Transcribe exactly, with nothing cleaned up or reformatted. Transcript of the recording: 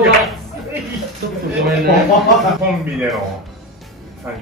ちょっとごめんね。コンビでの。